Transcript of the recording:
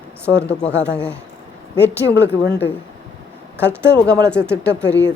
சோர்ந்து போகாதங்க. வெற்றி உங்களுக்கு உண்டு. கர்த்தர் உங்கள் மேலே திட்டம் பெரியது.